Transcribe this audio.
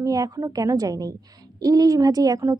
আমি এখনও কেন যাই নাই? ইলিশ ভাজি এখনও।